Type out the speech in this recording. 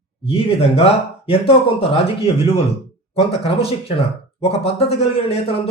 ఈ విధంగా ఎంతో కొంత రాజకీయ విలువలు, కొంత క్రమశిక్షణ, ఒక పద్ధతి కలిగిన నేతలందరూ.